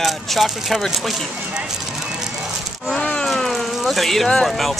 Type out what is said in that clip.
Chocolate-covered Twinkie. Looks Gotta eat it before it melts.